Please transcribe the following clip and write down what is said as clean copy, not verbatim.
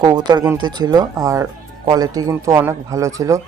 কবুতর কিন্তু ছিল, আর কোয়ালিটি কিন্তু অনেক ভালো ছিল।